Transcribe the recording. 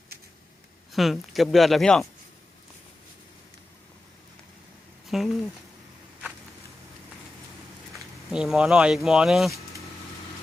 เกือบเดือดแล้วพี่น้อง นี่หม้อน้อยอีกหม้อหนึ่ง